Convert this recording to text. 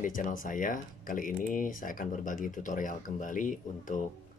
Di channel saya. Kali ini saya akan berbagi tutorial kembali untuk